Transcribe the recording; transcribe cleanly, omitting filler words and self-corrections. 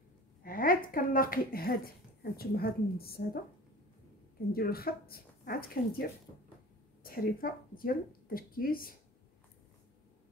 عاد كنلاقي هاد، هانتوما هاد النص هذا كندير الخط، عاد كندير التحريفه ديال التركيز.